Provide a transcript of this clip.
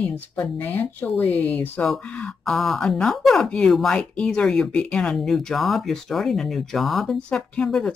Financially. So a number of you might either you be in a new job, you're starting a new job in September that's